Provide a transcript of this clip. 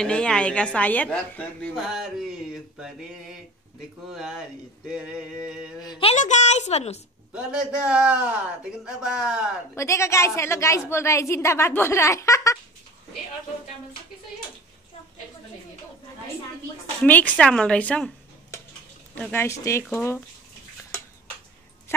नहीं आएगा शायद। Hello guys भन्नुस्। वो देखो guys, hello guys बोल रहा है, जिंदाबाद बोल रहा है। मिक्स चामल रहेछ। तो गाइस देखो।